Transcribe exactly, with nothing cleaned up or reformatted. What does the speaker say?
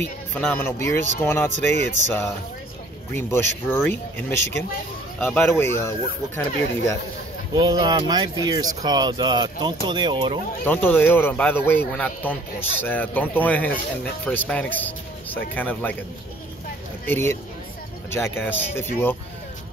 Phenomenal beers going on today. It's uh, Greenbush Brewery in Michigan. Uh, by the way, uh, what, what kind of beer do you got? Well, uh, my beer is called uh, Tonto de Oro. Tonto de Oro, and by the way, we're not tontos. Uh, tonto is, and for Hispanics, it's like kind of like a, an idiot, a jackass, if you will.